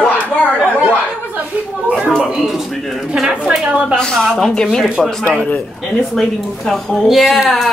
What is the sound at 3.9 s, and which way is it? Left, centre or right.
Speech, centre.